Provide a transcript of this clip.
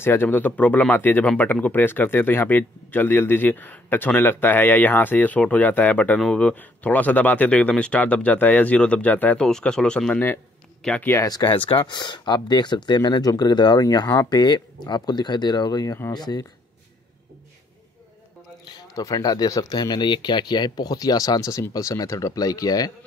से जब तो प्रॉब्लम आती है, जब हम बटन को प्रेस करते हैं तो यहाँ पे जल्दी जल्दी से टच होने लगता है, या यहाँ से ये शॉर्ट हो जाता है बटन, वो थोड़ा सा दबाते हैं तो एकदम स्टार दब जाता है या जीरो दब जाता है। तो उसका सोल्यूशन मैंने क्या किया है इसका आप देख सकते हैं, मैंने जूम करके दिखा रहा हूँ, यहाँ पे आपको दिखाई दे रहा होगा यहाँ से। तो फ्रेंड आप देख सकते हैं मैंने ये क्या किया है, बहुत ही आसान सा सिंपल सा मेथड अप्लाई किया है।